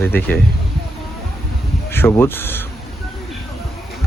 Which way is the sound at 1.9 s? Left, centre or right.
Centre.